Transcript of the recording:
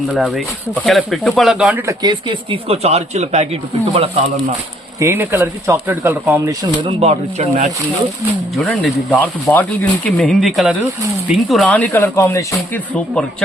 250. ఒకవేళ పెట్టుబడులకు కావాలంటే ఇట్లా కేసు కేసు తీసుకోవచ్చు. ఆరు చీరల ప్యాకెట్ పెట్టుబడులకు కావాలన్నా. తేనె కలర్ కి chocolate colour combination, maroon border ఇచ్చాడు మ్యాచింగ్. చూడండి, ఇది dark bottle green కి మెహందీ కలర్, పింక్ రాణి కలర్ కాంబినేషన్ కి సూపర్.